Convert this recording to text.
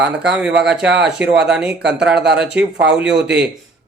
बांधकाम विभागाच्या आशीर्वादाने कंत्राटदाराची फावली होते.